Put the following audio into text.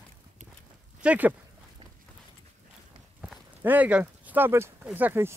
Jacob. There you go. Starboard. Exactly.